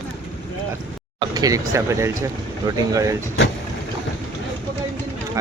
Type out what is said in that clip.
આખી રિક્ષા ભરેલ છે, લોડિંગ કરેલ છે.